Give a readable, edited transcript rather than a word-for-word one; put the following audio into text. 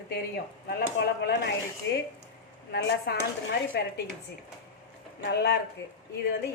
தெரியும். நல்லா பொல பொலன்னு ஆயிடுச்சு. நல்லா சாந்து மாதிரி பெரட்டிக்கிச்சு. நல்லா இருக்குது. இது வந்து.